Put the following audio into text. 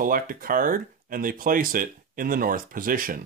Select a card and they place it in the north position.